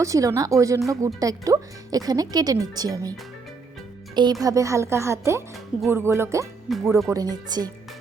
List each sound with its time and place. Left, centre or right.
0.0 s speech: centre
6.7 s speech: centre
7.1 s speech: centre